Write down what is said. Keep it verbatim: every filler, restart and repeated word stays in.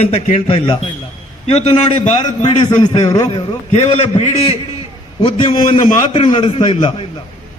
ಅಂತ ಕೇಳ್ತಾ ಇಲ್ಲ. ಇವತ್ತು ನೋಡಿ, ಭಾರತ್ ಬೀಡಿ ಸಂಸ್ಥೆಯವರು ಕೇವಲ ಬೀಡಿ ಉದ್ಯಮವನ್ನು ಮಾತ್ರ ನಡೆಸ್ತಾ ಇಲ್ಲ.